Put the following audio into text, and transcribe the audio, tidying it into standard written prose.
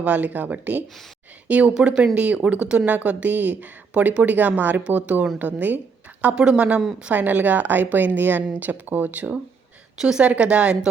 అవ్వాలి కాబట్టి ఈ ఉప్పుడు పిండి ఉడుకుతున్న కొద్దీ పొడి పొడిగా మారిపోతూ ఉంటుంది. అప్పుడు మనం ఫైనల్గా అయిపోయింది అని చెప్పుకోవచ్చు. చూసారు కదా, ఎంతో.